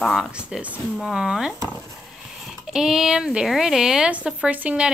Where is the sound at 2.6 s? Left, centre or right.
Centre.